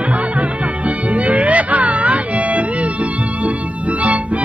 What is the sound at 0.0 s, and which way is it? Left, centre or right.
Music, right.